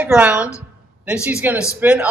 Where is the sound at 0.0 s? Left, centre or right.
Centre.